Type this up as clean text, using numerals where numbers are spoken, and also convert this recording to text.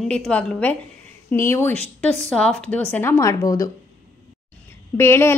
ಖಂಡಿತವಾಗ್ಲೂ ನೀವು ಇಷ್ಟು ಸಾಫ್ಟ್ ದೋಸೆನ ಮಾಡ್ಬೋದು. ಬೇಳೆ.